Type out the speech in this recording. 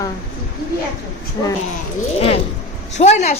হ্যাঁ। শোয় না।